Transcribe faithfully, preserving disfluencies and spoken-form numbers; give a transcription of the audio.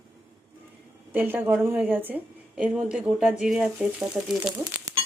তেলটা গরম হয়ে গেছে, এর মধ্যে গোটা জিরে আর তেজপাতা দিয়ে দেবো।